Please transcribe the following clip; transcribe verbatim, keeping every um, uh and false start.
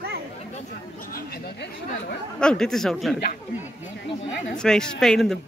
Oh, dit is ook leuk. Twee spelende.